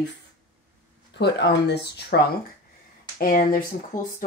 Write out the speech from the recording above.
Put on this trunk, and there's some cool